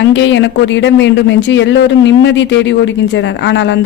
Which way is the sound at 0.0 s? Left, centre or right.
Left.